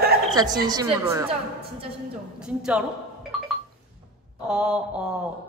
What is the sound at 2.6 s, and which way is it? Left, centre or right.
Mantra, centre.